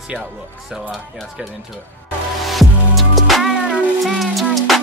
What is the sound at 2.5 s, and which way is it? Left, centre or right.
Music, centre.